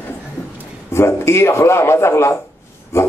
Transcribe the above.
והיא אכלה, מה זה אכלה?